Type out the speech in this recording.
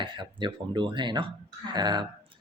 ครับ เดี๋ยวผมดูให้เนาะ ค่ะ ครับ